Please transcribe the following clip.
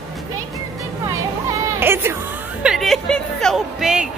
Bigger than my head. It is so big.